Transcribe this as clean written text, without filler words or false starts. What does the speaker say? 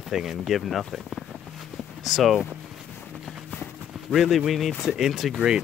And give nothing. So really we need to integrate.